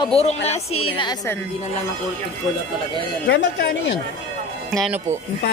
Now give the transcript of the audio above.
Burong nasi na asan? Hindi na lang ng color talaga yan. Kaya magkano yan? Nanu po?